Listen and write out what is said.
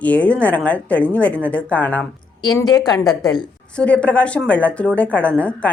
7 നിറങ്ങൾ തെളിഞ്ഞു വരുന്നത് കാണാം. എന്റെ കണ്ടെത്തൽ: സൂര്യപ്രകാശം വെള്ളത്തിലൂടെ കടന്ന്.